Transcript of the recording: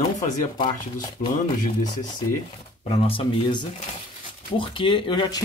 Não fazia parte dos planos de DCC para nossa mesa, porque eu já tinha.